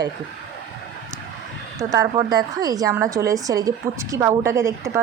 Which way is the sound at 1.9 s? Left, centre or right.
Centre.